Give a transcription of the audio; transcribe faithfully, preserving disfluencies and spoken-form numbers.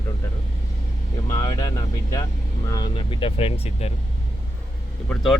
ఉంటారు. ఇక మా ఆవిడ, నా బిడ్డ, మా నా బిడ్డ ఫ్రెండ్స్ ఇద్దరు. ఇప్పుడు తోట.